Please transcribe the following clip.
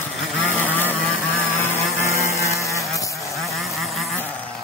(no speech)